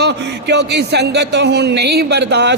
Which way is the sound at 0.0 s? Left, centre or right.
Right.